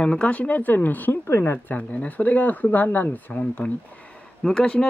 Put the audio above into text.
昔のやつよりもシンプルになっちゃうんだよね。それが不満なんですよ、本当に。昔の